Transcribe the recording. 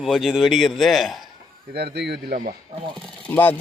போச்சு இது வெடிக்கிறது. இதை தூக்கி ஊற்றிடலாம்பா. ஆமாம்.